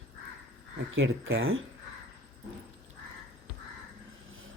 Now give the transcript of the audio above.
ആക്കിയെടുക്കുക.